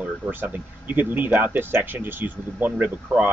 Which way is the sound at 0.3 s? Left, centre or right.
Right.